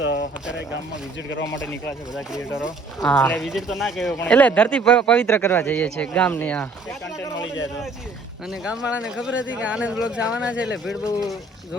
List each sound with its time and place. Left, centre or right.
0.0 s a sound: left
2.1 s speech: centre
8.6 s speech: centre